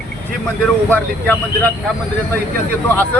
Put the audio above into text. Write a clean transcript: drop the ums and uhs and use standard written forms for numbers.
जी मंदिरं उभारली त्या मंदिरात ह्या मंदिराचा इतिहास येतो असं.